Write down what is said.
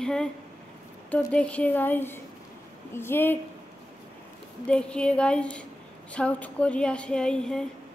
हैं। तो देखिए गाइस, ये देखिए गाइस, साउथ कोरिया से आई हैं।